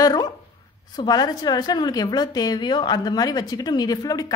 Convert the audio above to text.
வளரும். ஸோ வளரச்சில வளரச்சில நம்மளுக்கு எவ்வளோ தேவையோ அந்த மாதிரி வச்சுக்கிட்டு மீதி ஃபுல்லாக அப்படி.